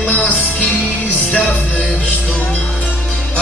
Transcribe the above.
Maski z dawnych sztuk.